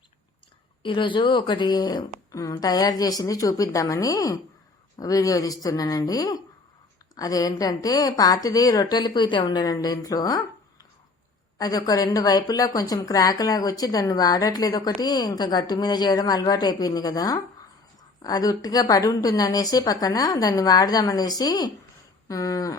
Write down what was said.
ఈరోజు ఒకటి తయారు చేసింది చూపిద్దామని వీడియో తీస్తున్నానండి. అదేంటంటే పాతది రొట్టెల పీట ఉండేనండి ఇంట్లో. అది ఒక రెండు వైపులా కొంచెం క్రాక్ లాగా వచ్చి దాన్ని వాడట్లేదు ఒకటి, ఇంకా గట్టు మీద చేయడం అలవాటు అయిపోయింది కదా, అది ఉట్టిగా పడి ఉంటుంది అనేసి పక్కన దాన్ని వాడదామనేసి.